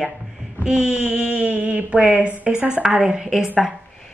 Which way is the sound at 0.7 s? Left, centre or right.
Centre.